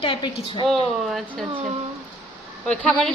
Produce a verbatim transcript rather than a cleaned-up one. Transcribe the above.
টাইপের কিছু। ও আচ্ছা আচ্ছা, ওই খাবারের।